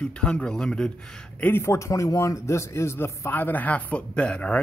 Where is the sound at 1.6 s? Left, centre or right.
Left.